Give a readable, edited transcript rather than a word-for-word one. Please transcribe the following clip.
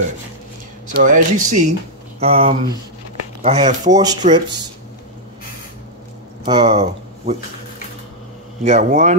So as you see, I have four strips. You got 1,